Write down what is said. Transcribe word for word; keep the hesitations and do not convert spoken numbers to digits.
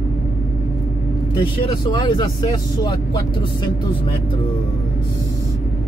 Teixeira Soares, acesso a quatrocentos metros.